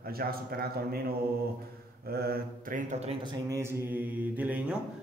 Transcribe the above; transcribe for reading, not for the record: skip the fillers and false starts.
Ha già superato almeno 30 o 36 mesi di legno.